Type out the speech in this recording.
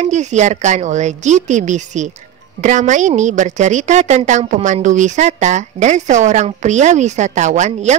Disiarkan oleh JTBC. Drama ini bercerita tentang pemandu wisata dan seorang pria wisatawan yang